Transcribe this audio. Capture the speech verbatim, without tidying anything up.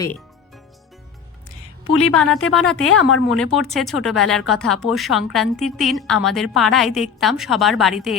পুলি বানাতে বানাতে আমার মনে পড়ছে ছোটবেলার কথা। পৌষ সংক্রান্তির দিন আমাদের পাড়ায় দেখতাম সবার বাড়িতে।